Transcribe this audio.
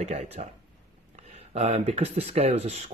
Alligator. Because the scales are